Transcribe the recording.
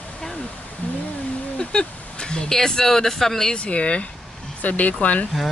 Yeah, so the family is here. So Daquan.